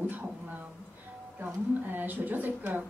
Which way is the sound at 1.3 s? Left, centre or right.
Right.